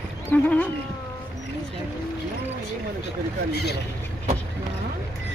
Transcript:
Nu, ei mănâncă pelicanii de ăla.